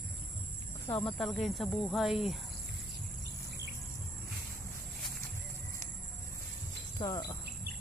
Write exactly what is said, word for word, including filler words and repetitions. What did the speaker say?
Kasama talaga yun sa buhay. Sa.